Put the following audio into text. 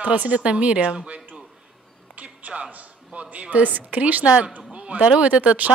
трансцендентном мире. То есть Кришна дарует этот шанс.